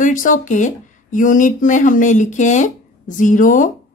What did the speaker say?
It's okay. Unit में हमने लिखे 0।